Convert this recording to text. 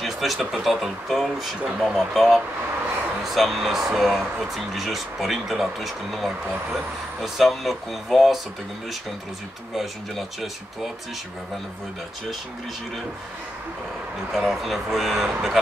Cinstește pe tatăl tău și pe mama ta înseamnă să îți îngrijești părintele atunci când nu mai poate. Înseamnă cumva să te gândești că într-o zi tu vei ajunge în aceeași situație și vei avea nevoie de aceeași îngrijire de care au avut nevoie, de care